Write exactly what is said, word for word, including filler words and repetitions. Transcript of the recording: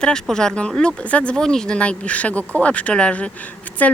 Straż Pożarną lub zadzwonić do najbliższego koła pszczelarzy w celu